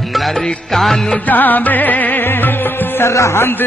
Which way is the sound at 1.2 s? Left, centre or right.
Left.